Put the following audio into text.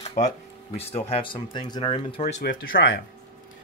But we still have some things in our inventory, so we have to try them.